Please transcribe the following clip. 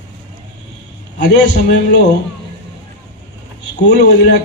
అదే సమయంలో స్కూల్ వదిలాక.